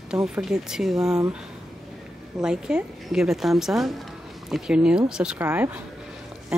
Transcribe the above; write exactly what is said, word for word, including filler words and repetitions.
Don't forget to um, like it, give it a thumbs up. If you're new, subscribe.